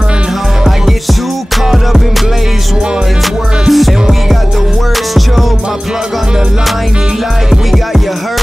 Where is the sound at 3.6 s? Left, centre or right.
Centre.